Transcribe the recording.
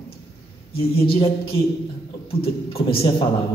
E é direto porque, puta, comecei a falar,